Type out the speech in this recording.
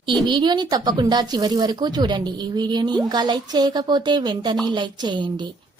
ఈ వీడియోని తప్పకుండా చివరి వరకు చూడండి. ఈ వీడియోని ఇంకా లైక్ చేయకపోతే వెంటనే లైక్ చేయండి.